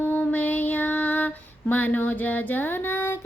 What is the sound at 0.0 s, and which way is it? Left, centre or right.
Female singing, left.